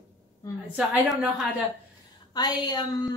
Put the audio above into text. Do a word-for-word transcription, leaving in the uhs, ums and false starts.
Mm. So I don't know how to. I um.